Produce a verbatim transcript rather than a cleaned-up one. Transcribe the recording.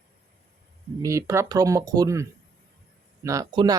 มีพระพรหมคุณ นะคุณา